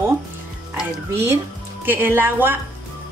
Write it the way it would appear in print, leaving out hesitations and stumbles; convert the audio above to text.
A hervir, que el agua